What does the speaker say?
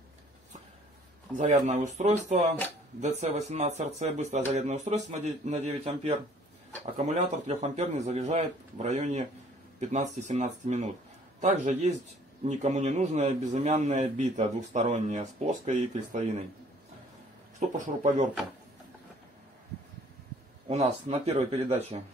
Зарядное устройство DC18RC, быстрое зарядное устройство на 9 ампер. Аккумулятор 3-амперный заряжает в районе 15-17 минут. Также есть никому не нужная безымянная бита двухсторонняя с плоской и крестовиной. Что по шуруповерту? У нас на первой передаче.